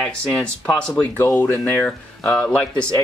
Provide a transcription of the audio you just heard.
accents, possibly gold in there, like this